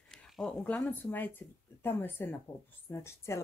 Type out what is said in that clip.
Uglavnom su majice, tamo je sve na popust, znači cela.